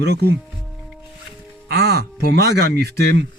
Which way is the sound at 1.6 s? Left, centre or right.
Right.